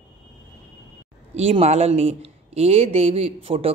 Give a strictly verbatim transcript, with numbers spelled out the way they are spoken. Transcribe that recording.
ఈ మాలల్ని ఏ దేవి ఫోటో.